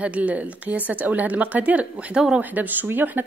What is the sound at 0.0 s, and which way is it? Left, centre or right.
Speech, right.